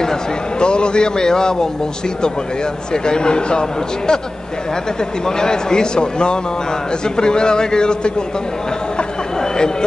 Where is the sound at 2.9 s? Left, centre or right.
Centre.